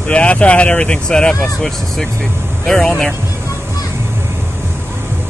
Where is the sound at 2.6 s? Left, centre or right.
Centre.